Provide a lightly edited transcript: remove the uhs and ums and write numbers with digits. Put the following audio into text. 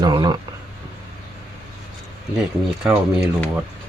น้องเนาะ เลขมีเข้ามีหลุด